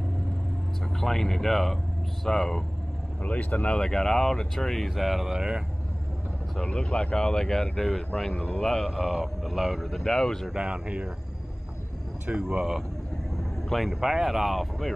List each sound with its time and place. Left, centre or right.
0.9 s speech: centre
3.2 s speech: left
3.9 s speech: centre
6.5 s speech: centre
10.5 s speech: centre
12.4 s speech: centre
13.7 s speech: centre